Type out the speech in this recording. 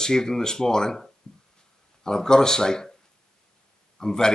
Received them this morning, and I've got to say, I'm very